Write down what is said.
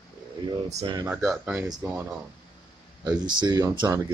You know what I'm saying? I got things going on. As you see, I'm trying to get